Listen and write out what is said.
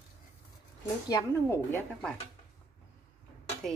Nước giấm nó nguội đó các bạn. Thì